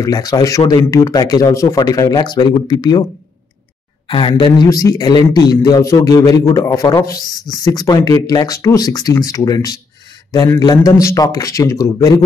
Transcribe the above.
Lakhs. So I showed the Intuit package also, 45 lakhs, very good PPO. And then you see L&T, they also gave very good offer of 6.8 lakhs to 16 students. Then London Stock Exchange Group, very good.